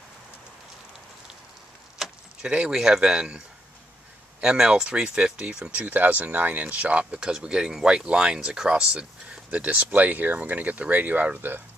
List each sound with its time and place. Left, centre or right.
2.4 s speech: right
7.2 s speech: centre; by 11.6 s right